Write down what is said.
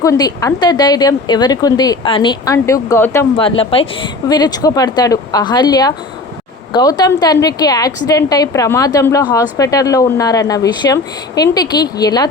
అంత ధైర్యం ఎవరికుంది అని అంటూ గౌతమ్ వాళ్ళపై విరుచుకుపడతాడు. అహల్య గౌతమ్ తండ్రికి యాక్సిడెంట్ అయి ప్రమాదంలో హాస్పిటల్లో ఉన్నారన్న విషయం ఇంటికి ఎలా